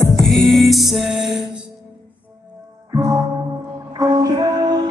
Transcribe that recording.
Pieces.